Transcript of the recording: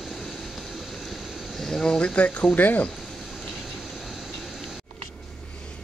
And I'll let that cool down.